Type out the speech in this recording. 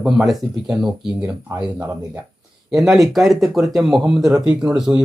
അലസിപ്പിക്കാൻ നോക്കിയെങ്കിലും ആയത് നടന്നില്ല. എന്നാൽ ഇക്കാര്യത്തെക്കുറിച്ച് മുഹമ്മദ് റഫീഖിനോട്.